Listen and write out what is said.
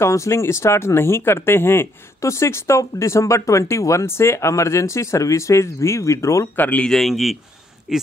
Counselling start नहीं करते हैं तो 6 दिसंबर 21 से इमरजेंसी सर्विसेज भी विड्रॉल कर ली जाएंगी।